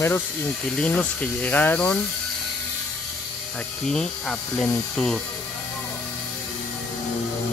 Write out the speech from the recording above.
Primeros inquilinos que llegaron aquí a Plenitud.